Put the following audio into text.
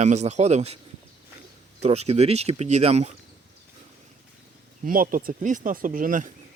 Ми знаходимося. Трошки до річки підійдемо. Мотоцикліст нас обжене.